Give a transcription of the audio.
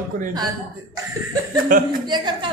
एकर।